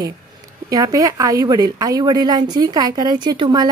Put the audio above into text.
यहाँ पे आई वडील, आई वडिलांची काय करायची तुम्हाला?